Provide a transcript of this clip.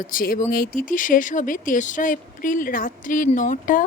এবং এই তিথি শেষ হবে 3রা এপ্রিল রাত্রি 9টা।